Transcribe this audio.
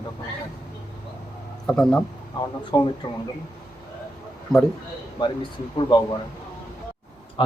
আপনার নাম? আমার নাম সৌমিত্র মণ্ডল। বাড়ি? বাড়ি নিশ্চিন্তপুর বাবুপাড়া।